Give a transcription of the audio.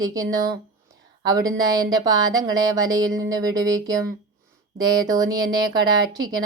അവിടുന്ന് എന്റെ പാദങ്ങളെ വലയിൽ നിന്ന് വിടുവിക്കും. ദയ തോന്നി എന്നെ കടാക്ഷിക്കണം.